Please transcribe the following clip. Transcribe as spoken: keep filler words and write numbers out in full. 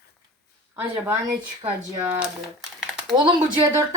Acaba ne çıkacaktı? Oğlum bu C dört.